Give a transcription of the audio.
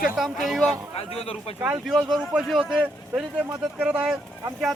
शकता आमचे युवा काल दिवसभर उपाशी होते, तरी ते मदत करत आहेत आमच्या.